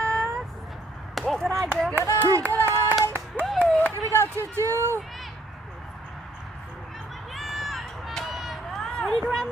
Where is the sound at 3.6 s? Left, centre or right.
Centre.